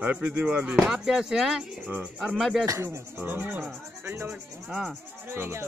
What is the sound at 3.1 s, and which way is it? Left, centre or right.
Speech, right.